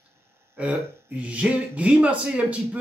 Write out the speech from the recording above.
J'ai grimacé un petit peu.